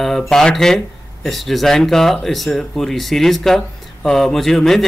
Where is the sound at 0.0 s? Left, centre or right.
Centre.